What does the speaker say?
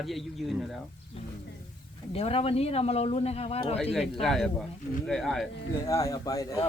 ที่อายุยืนอยู่แล้ว เดี๋ยวเราวันนี้เรามารอลุ้นนะคะ ว่าเราจะเห็นปลาบูไหม เอื้อยอ้าย เอื้อยอ้ายเอาไปแล้ว